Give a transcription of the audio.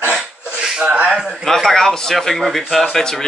Matter of fact, I have a I think it would be perfect to.